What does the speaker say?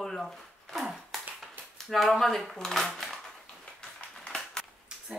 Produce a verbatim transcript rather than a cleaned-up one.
Pollo. Eh, l'aroma del pollo.